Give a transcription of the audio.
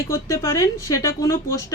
করতে পারেন, সেটা কোনো পোস্টার।